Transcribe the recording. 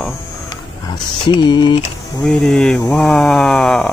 Asik. Widih, wow.